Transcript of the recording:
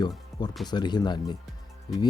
Корпус оригінальний.